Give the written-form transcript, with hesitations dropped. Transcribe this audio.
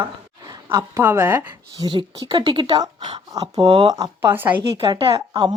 அப்பாவை இறுக்கி கட்டிக்கிட்டான். அப்போ அப்பா சைகை காட்ட அம்மா.